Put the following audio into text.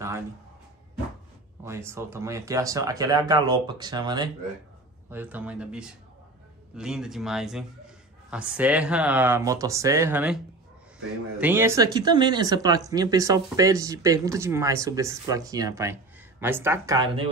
Detalhe. Olha só o tamanho aqui. Aquela é a galopa que chama, né? É. Olha o tamanho da bicha. Linda demais, hein? A serra, a motosserra, né? Tem, mas tem essa aqui também, né? Essa plaquinha. O pessoal pede, pergunta demais sobre essas plaquinhas, rapaz. Mas tá caro, né?